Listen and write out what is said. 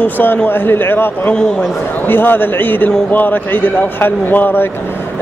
سوصان وأهل العراق عموما بهذا العيد المبارك، عيد الأضحى المبارك.